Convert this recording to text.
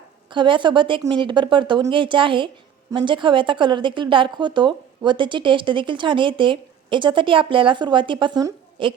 खव्यासोबत एक मिनिटभर परतवून घ्यायचे आहे, म्हणजे खव्याचा कलर देखील डार्क होतो व त्याची टेस्ट देखील छान येते. याच्यासाठी आपल्याला सुरुवातीपासून एक